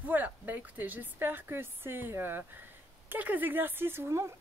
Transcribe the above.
Voilà, bah écoutez, j'espère que ces quelques exercices vous m'ont